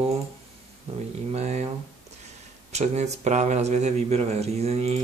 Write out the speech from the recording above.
Nový e-mail. Předmět zprávy nazvěte výběrové řízení.